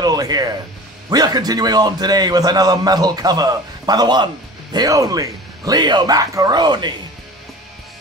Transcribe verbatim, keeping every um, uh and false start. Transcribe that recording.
Here. We are continuing on today with another metal cover by the one, the only, Leo Maccarone.